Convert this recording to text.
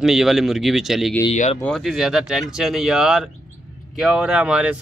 में ये वाली मुर्गी भी चली गई यार। बहुत ही ज़्यादा टेंशन है यार, क्या हो रहा है हमारे।